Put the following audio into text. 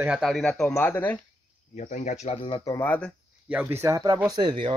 Já tá ali na tomada, né? Já tá engatilado na tomada. E aí observa pra você ver, ó.